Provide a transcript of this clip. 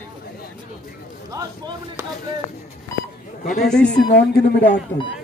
கடைசி 4 நிமிட ஆட்டம்.